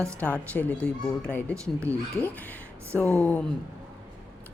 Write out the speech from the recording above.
Start చేయలేదు ఈ boat ride చిన్నపిల్లలకి. సో.